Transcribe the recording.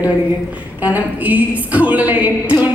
എനിക്ക്. കാരണം ഈ സ്കൂളിലെ ഏറ്റവും